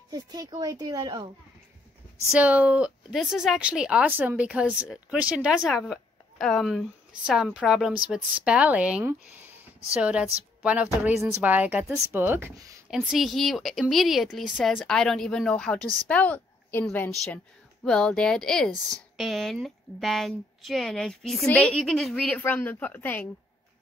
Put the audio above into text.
It says take away 3 letter O. So this is actually awesome because Christian does have some problems with spelling. So that's one of the reasons why I got this book. And see, he immediately says, I don't even know how to spell invention. Well, there it is. Invention. If you can just read it from the thing.